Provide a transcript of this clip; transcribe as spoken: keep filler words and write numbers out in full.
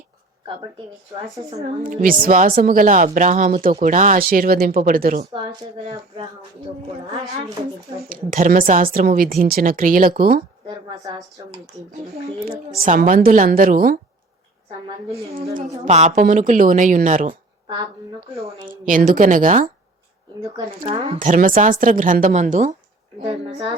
కాబట్టి విశ్వాస సంబంధులు విశ్వాసము గల అబ్రాహాముతో కూడా ఆశీర్వదింపబడుదురు. విశ్వాస గల అబ్రహాముతో కూడా ఆశీర్వదింపబడుదురు. ధర్మశాస్త్రము విధించిన క్రియలకు ధర్మశాస్త్రం విధించిన క్రియలకు సంబంధులందరూ సంబంధులందరూ పాపమునకు లోనై ఉన్నారు. పాపమునకు లోనై ఎందుకనగా ఎందుకనగా ధర్మశాస్త్ర గ్రంథమందు ధర్మశాస్త్ర.